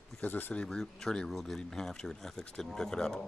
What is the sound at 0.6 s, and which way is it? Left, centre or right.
Speech, centre.